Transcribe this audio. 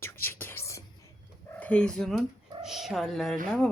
Çok şekersin. Teyzenin şallarına mı?